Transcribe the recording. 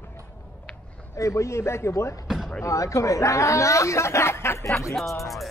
Hey, boy, you ain't back here, boy. All right, come here.